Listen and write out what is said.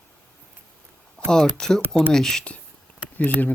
Artı 10'a eşit. 120.